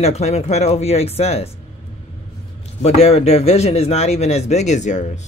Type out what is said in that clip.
They're claiming credit over your success. But their vision is not even as big as yours.